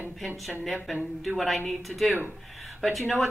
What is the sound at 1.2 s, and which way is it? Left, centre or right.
A woman's voice, centre.